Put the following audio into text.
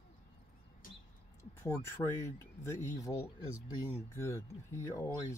portrayed the evil as being good. He always